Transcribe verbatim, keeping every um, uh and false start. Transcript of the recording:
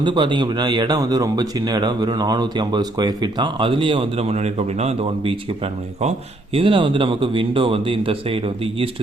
வந்து பார்த்திங்க அப்படின்னா இடம் வந்து ரொம்ப சின்ன இடம், வெறும் நானூற்றி ஐம்பது ஸ்கொயர் ஃபீட் தான். அதுலேயே வந்து நம்ம என்ன பண்ணியிருக்கோம் அப்படின்னா இந்த one BHK plan பண்ணியிருக்கோம். இதில் வந்து நமக்கு விண்டோ வந்து இந்த சைடு வந்து ஈஸ்ட்.